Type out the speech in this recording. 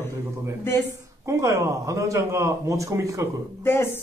ということで。です。今回は花代ちゃんが持ち込み企画。です。